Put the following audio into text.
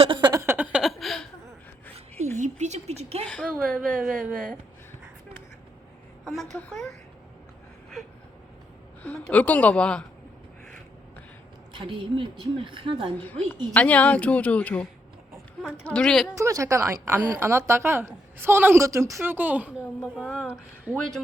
입 삐죽삐죽해? 왜? 엄마한테 올 거야? 엄마한테 올 건가 봐. 다리에 힘을 하나도 안 주고. 이제 아니야, 줘, 줘, 줘. 엄마한테 누리 품에 잠깐 안았다가 서운한 것 좀 풀고. 우리 엄마가 오해 좀.